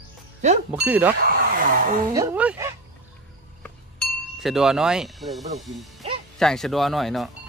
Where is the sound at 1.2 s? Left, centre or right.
Right.